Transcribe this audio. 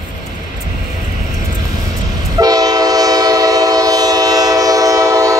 (no speech)